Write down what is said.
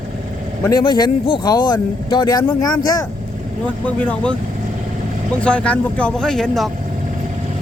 วันนี้มาเห็นภูเขาอันจอแดนมันงามแท้ เบิ่งพี่น้องเบิ่ง เบิ่งซอยกันพวกเจ้าบ่เคยเห็นดอก